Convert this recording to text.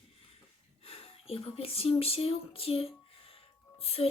Yapabileceğim bir şey yok ki.